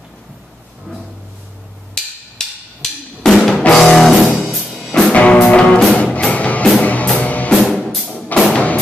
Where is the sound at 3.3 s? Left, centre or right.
Centre.